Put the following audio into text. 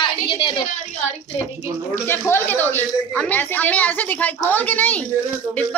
ये दे दो। क्या खोल के दोगी? अम्मी ऐसे दिखाई, खोल के नहीं।